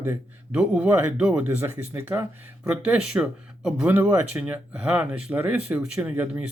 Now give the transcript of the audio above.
До уваги доводи захисника про те, що обвинувачення Ганич Лариси у вчиненні.